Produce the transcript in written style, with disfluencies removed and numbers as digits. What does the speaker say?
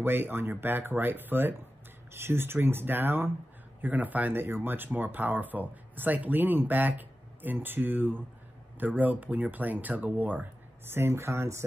Weight on your back right foot, shoestrings down, you're gonna find that you're much more powerful. It's like leaning back into the rope when you're playing tug of war. Same concept.